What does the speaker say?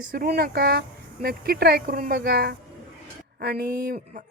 विसरू नका, नक्की ट्राय करून बघा. आणि.